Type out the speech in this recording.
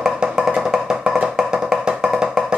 (no speech)